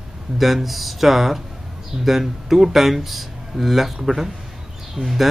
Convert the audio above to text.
then star, then 2 times left button, then